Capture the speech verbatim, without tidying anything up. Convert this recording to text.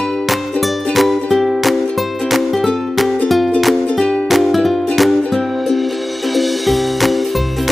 (no speech)